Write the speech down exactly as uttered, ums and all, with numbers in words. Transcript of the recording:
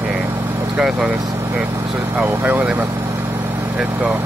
えー、お疲れ様です。えー、そあ、おはようございます。えっと。